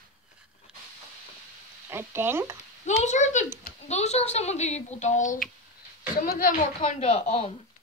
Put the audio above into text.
I think. Those are some of the evil dolls. Some of them are kinda.